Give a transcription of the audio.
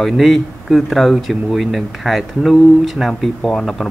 នេះគឺត្រូវជាមួយនឹងខែធ្នូឆ្នាំ2018។